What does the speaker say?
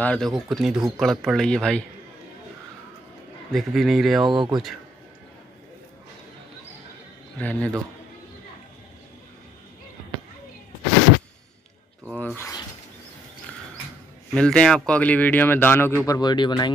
यार देखो कितनी धूप कड़क पड़ रही है भाई, दिख भी नहीं रहा होगा कुछ, रहने दो। तो मिलते हैं आपको अगली वीडियो में, दानों के ऊपर वीडियो बनाएंगे।